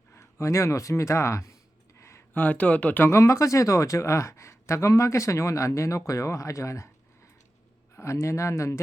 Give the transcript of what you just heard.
내어놓습니다. 또 당근마켓에도 당근마켓은 이건 안 내놓고요. 아직 안 내놨는데.